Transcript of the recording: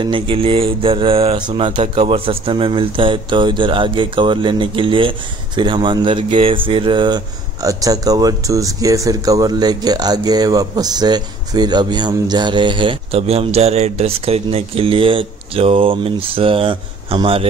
लेने के लिए इधर सुना था कवर सस्ते में मिलता है, तो इधर आगे कवर लेने के लिए फिर हम अंदर गए, फिर अच्छा कवर चूज़ किए, फिर कवर लेके आगे वापस से फिर अभी हम जा रहे हैं। तो अभी हम जा रहे हैं ड्रेस खरीदने के लिए, जो मीन्स हमारे।